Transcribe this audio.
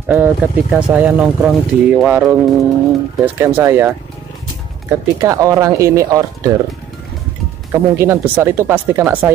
Ketika saya nongkrong di warung basecamp saya, ketika orang ini order, kemungkinan besar itu pasti kena saya.